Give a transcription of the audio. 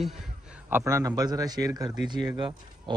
अपना नंबर ज़रा शेयर कर दीजिएगा।